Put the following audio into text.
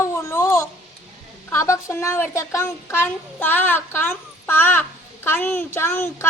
ఉలు. కాపకు సున్నా పెడితే కం, కంద, కంప, కంచం.